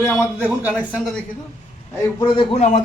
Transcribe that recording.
আমাদের দেখুন কানেকশানটা দেখিয়ে দাও। এই উপরে দেখুন আমাদের।